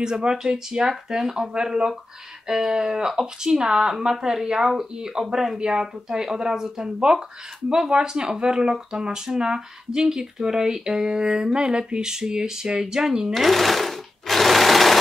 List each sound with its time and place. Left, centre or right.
0.0 s speech: centre
13.3 s sewing machine: centre